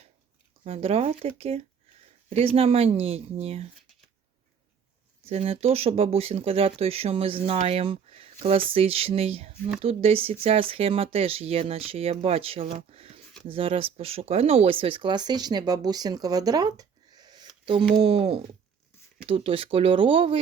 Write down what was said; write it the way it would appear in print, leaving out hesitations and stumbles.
Квадратики різноманітні. Це не то, що бабусін квадрат, той, що ми знаємо, класичний. Ну, тут десь і ця схема теж є, наче я бачила. Зараз пошукаю. Ну, ось класичний бабусін квадрат. Тому тут ось кольоровий.